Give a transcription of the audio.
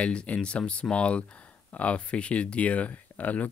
And some small fishes there. Look.